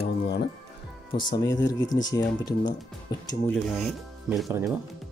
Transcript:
ചെയ്യാവുന്നതാണ്. അപ്പോൾ സമയദൈർഘ്യത്തിന് ചെയ്യാൻ പറ്റുന്ന ഒറ്റമൂലികളാണ് മേൽപ്പറഞ്ഞവ.